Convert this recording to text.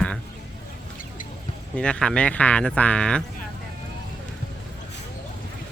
นี่นะคะแม่ค้านะจ๊ะ